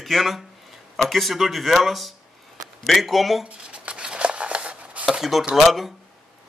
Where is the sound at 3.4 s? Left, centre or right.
Right.